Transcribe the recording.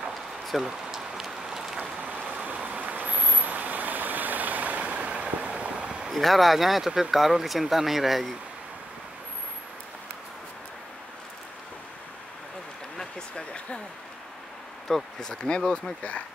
चलो इधर आ जाएं तो फिर कारों की चिंता नहीं रहेगी। अरे घुटना खिसका जा रहा है। तो खिसकने दो, उसमें क्या है।